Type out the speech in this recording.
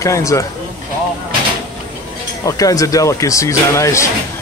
All kinds of delicacies on ice.